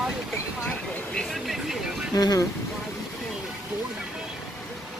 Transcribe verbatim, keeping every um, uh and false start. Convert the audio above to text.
Started the project in two years, Mm-hmm. why we call it Borden.